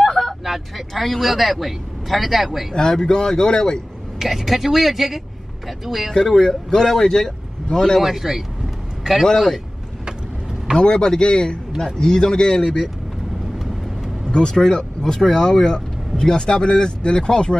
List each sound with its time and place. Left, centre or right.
0.0 s a sound: centre
0.5 s speech: centre
2.7 s speech: centre
4.2 s speech: centre
6.3 s speech: centre
8.0 s speech: centre
9.2 s speech: centre
10.8 s speech: left
11.8 s speech: centre
14.2 s vehicle: left
14.5 s speech: centre